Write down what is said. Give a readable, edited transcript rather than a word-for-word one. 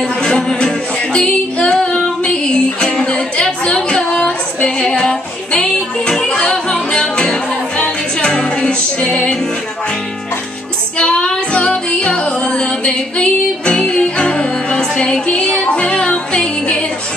Burn. Think of me in the depths of your despair, making a home now build and find your shed. The scars of your love, they bleed me of us. They can't help thinking.